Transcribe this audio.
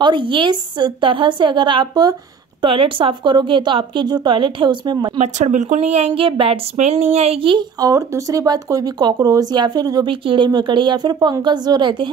और ये इस तरह से अगर आप टॉयलेट साफ करोगे तो आपके जो टॉयलेट है उसमें मच्छर बिल्कुल नहीं आएंगे, बैड स्मेल नहीं आएगी। और दूसरी बात, कोई भी कॉकरोच या फिर जो भी कीड़े मकोड़े या फिर फंगस जो रहते हैं।